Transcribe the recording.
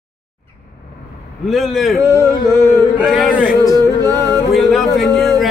Lulu, Gerrit, we love the new.